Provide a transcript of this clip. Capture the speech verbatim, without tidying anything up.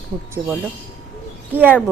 ঘুরছে বলো, কি আর।